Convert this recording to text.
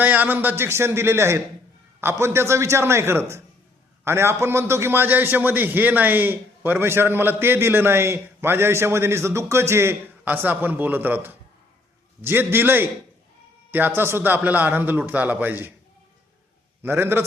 काही आनंदाचे क्षण दिलेले आहेत, आपण त्याचा विचार नाही करत आणि आपण म्हणतो की माझ्या आयुष्यामध्ये हे नाही, परमेश्वराने मला ते दिलं नाही, माझ्या आयुष्यामध्ये नुसतं दुःखच आहे, असं आपण बोलत राहतो. जे दिलंय त्याचा सुद्धा आपल्याला आनंद लुटता आला पाहिजे. नरेंद्र.